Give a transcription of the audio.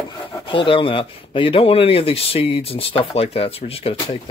Pull down that. Now you don't want any of these seeds and stuff like that, so we're just going to take